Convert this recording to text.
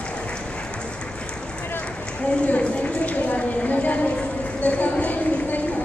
Thank you, Giovanni. And again, the campaign, we thank.